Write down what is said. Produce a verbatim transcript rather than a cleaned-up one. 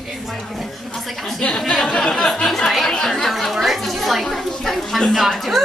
I was like, Ashley, you have a speech, right, for your awards? And she's like, I'm not doing.